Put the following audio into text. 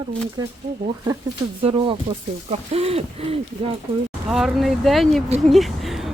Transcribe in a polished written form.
Подарунки. Ого, тут здорова посилка. Дякую. Гарний день і мені.